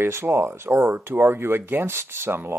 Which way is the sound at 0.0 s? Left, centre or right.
Right.